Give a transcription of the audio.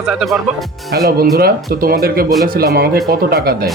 যেতে পারবো। হ্যালো বন্ধুরা, তো তোমাদেরকে বলেছিলাম আমাকে কত টাকা দেয়।